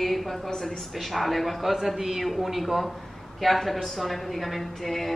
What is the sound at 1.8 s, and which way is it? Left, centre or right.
A man's voice, centre.